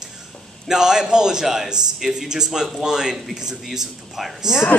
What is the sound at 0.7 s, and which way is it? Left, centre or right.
A man's voice, centre.